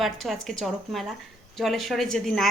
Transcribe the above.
পারছো আজকে চড়ক মেলা। জলেশ্বরে যদি না